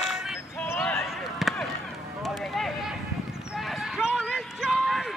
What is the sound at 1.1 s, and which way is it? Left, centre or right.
Basketball bounce, centre.